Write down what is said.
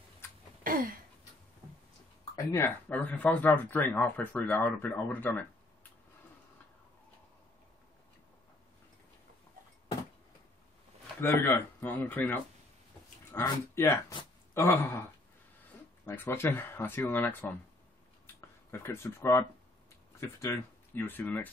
And yeah, I reckon if I was allowed to drink halfway through that, I would have done it. But there we go. I'm going to clean up. And yeah. Oh. Thanks for watching. I'll see you on the next one. Don't forget to subscribe, because if you do, you will see the next.